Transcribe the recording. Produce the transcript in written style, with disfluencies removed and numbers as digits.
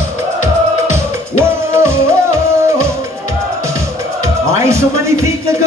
Wow. Ah, ils sont magnifiques, les.